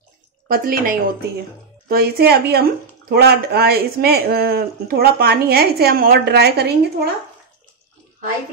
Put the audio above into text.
पतली नहीं होती है। तो इसे अभी हम थोड़ा इसमें थोड़ा पानी है, इसे हम और ड्राई करेंगे थोड़ा। हाई।